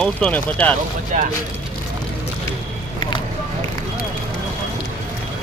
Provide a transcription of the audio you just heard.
950. 50.